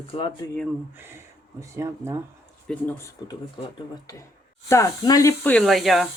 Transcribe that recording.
Викладуємо. Ось я на піднос буду викладувати. Так, наліпила я.